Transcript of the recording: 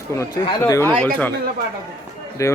వచ్చి దేవుని కొలచాలి. దేవుని.